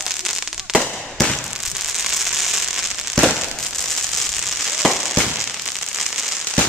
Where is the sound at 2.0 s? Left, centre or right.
Centre.